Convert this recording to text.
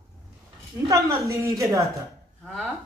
Ntan na lingi ke data. Ha?